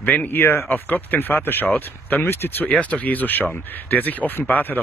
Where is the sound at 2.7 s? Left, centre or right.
Left.